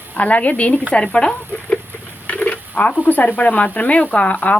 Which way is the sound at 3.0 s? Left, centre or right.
Left.